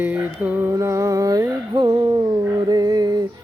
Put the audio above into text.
বেদনায় ভরে।